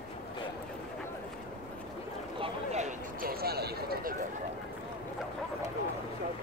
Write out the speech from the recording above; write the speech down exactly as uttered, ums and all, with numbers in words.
对。走散了以后从那边。